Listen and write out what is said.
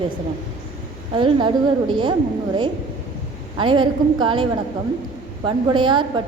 பேசுகிறேன். அதில் நடுவருடைய முன்னுரை. அனைவருக்கும் காலை வணக்கம். பண்புடையார்.